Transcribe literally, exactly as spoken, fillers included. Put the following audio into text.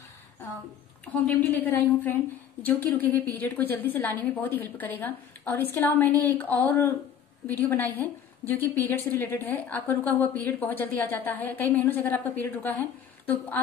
Home remedy लेकर आई हूँ friend, जो कि रुके हुए पीरियड को जल्दी से लाने में बहुत ही हेल्प करेगा। और इसके अलावा मैंने एक और वीडियो बनाई है जो कि पीरियड से रिलेटेड है। आपका रुका हुआ पीरियड बहुत जल्दी आ जाता है। कई महीनों से अगर आपका पीरियड रुका है तो आप।